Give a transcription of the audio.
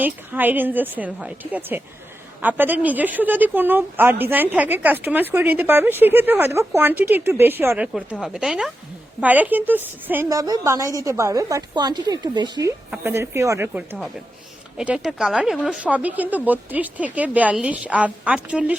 High রেঞ্জের sell হয়, ঠিক আছে? আপনাদের নিজস্ব যদি কোনো ডিজাইন থাকে, কাস্টমাইজ করে নিতে পারবে। সেক্ষেত্রে হয়তো বা কোয়ান্টিটি একটু বেশি অর্ডার করতে হবে, তাই না? বাইরে কিন্তু সেম ভাবে বানাই দিতে পারবে, বাট কোয়ান্টিটি একটু বেশি আপনাদেরকে অর্ডার করতে হবে। এটা একটা কালার। এগুলো সবই কিন্তু 32 থেকে 42, 48।